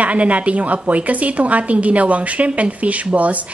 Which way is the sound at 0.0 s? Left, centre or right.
Right.